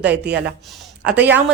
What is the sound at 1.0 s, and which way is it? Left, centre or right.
Speech, centre.